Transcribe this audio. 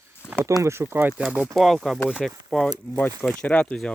Потім ви шукаєте або палку, або ось як батько очерет узяв.